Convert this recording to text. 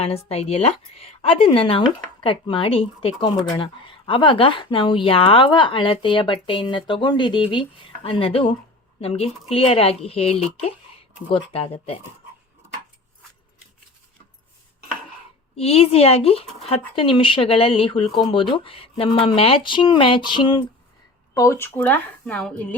ಕಾಣಿಸ್ತಾ ಇದೆಯಲ್ಲ, ಅದನ್ನು ನಾವು ಕಟ್ ಮಾಡಿ ತೆಕ್ಕೊಂಬಿಡೋಣ. ಆವಾಗ ನಾವು ಯಾವ ಅಳತೆಯ ಬಟ್ಟೆಯನ್ನು ತಗೊಂಡಿದ್ದೀವಿ ಅನ್ನೋದು ನಮಗೆ ಕ್ಲಿಯರಾಗಿ ಹೇಳಲಿಕ್ಕೆ ಗೊತ್ತಾಗುತ್ತೆ. ಈಸಿಯಾಗಿ 10 ನಿಮಿಷಗಳಲ್ಲಿ ಹೊಲ್ಕೊಬೋದು. ನಮ್ಮ ಮ್ಯಾಚಿಂಗ್ ಪೌಚ್ ಕೂಡ ನಾವು ಇಲ್ಲಿ.